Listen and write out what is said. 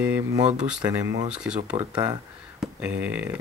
Modbus tenemos que soporta